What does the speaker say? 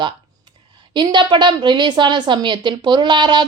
இந்த படம் ரிலீஸான சமயத்தில் பொருளாதார.